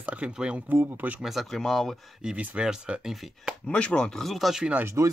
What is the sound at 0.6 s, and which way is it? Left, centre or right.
Speech, right.